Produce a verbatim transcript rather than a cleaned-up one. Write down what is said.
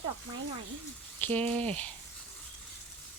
ดอกไม้หน่อย โอเค